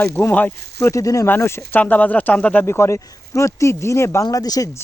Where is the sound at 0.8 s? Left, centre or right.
Left.